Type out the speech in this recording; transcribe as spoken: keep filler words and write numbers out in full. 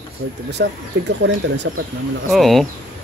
forty. Basta pagka forty lang, sapat na, malakas Oo.